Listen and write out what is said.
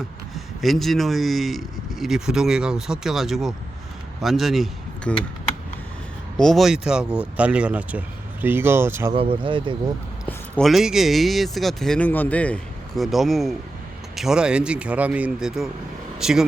엔진 오일이 부동해가고 섞여 가지고 완전히 그 overheat하고 난리가 났죠. 그래서 이거 작업을 해야 되고, 원래 이게 AS가 되는 건데 그 너무 엔진 결함인데도 지금.